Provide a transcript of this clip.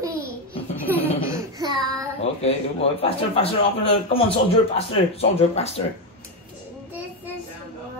Okay, good boy. Faster, faster, open. Come on, soldier, faster. Soldier, faster. This is.